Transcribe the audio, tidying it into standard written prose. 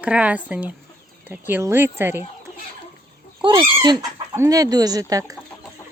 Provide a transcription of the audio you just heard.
Красені, такі лицарі. Курочки не дуже так.